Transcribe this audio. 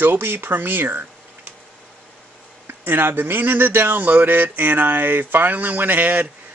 Adobe Premiere. And I've been meaning to download it, and I finally went ahead.